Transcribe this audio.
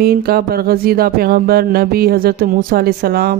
का बरगज़ीदा पैग़म्बर नबी हज़रत मूसा अलैहिस्सलाम।